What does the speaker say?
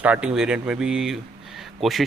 Starting variant में भी कोशिश।